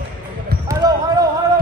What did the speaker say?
Hello, hello, hello.